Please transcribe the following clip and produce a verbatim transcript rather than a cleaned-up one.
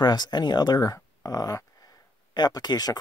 Any other uh, application.